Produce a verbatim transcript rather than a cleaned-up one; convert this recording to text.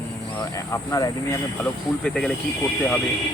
আপনার অ্যাডেনিয়ামে ভালো ফুল পেতে গেলে কী করতে হবে।